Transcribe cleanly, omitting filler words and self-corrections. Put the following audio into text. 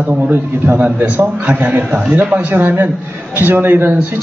자동으로 이렇게 변환돼서 가게 하겠다. 이런 방식으로 하면 기존에 이런 스위치.